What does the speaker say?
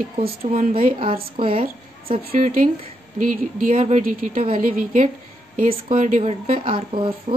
Equals to 1 by r square. Substituting dr by d theta value, we get a square divided by r power 4.